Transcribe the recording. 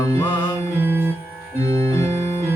Ma.